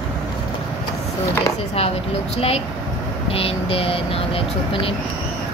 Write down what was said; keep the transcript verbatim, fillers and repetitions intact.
So this is how it looks like, and uh, now let's open it.